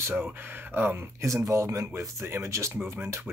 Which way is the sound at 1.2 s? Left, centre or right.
Right.